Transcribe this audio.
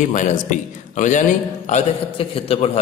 Minus B. আমরা জানি আয়তক্ষেত্রের ক্ষেত্রফল হয়।